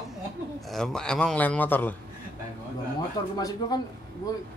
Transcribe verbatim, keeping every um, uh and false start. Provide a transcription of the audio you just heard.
Em- Emang lain motor lo? Dua motor gue maksud gue kan gue.